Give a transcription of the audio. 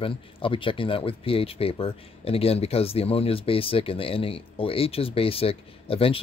I'll be checking that with pH paper. And again, because the ammonia is basic and the NaOH is basic, eventually